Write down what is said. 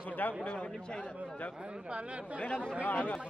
ಜಾಗ ಕೊಡಿ.